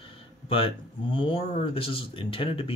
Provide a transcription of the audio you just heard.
But more, this is intended to be